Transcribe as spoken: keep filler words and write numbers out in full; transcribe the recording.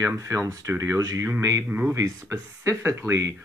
M Film Studios. You made movies specifically.